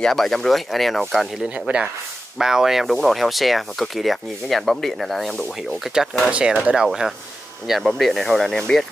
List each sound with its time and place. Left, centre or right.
0.0 s speech: centre
1.4 s speech: centre
6.3 s speech: centre